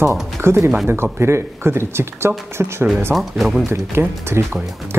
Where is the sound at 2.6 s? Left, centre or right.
Right.